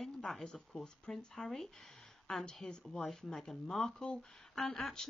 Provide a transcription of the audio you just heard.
That is, of course, Prince Harry and his wife Meghan Markle. And actually,